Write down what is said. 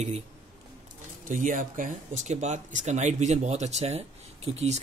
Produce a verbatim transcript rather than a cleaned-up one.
Degree. तो ये आपका है। उसके बाद इसका नाइट विजन बहुत अच्छा है क्योंकि इसका।